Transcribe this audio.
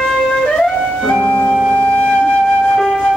(no speech)